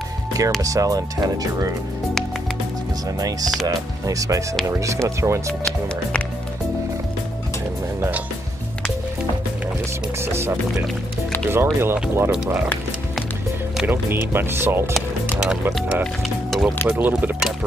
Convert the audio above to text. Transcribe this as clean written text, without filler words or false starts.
Garam masala and Tanajeru. It's a nice, nice spice. And then we're just going to throw in some turmeric. And then just mix this up a bit. There's already a lot of, we don't need much salt, but we'll put a little bit of pepper.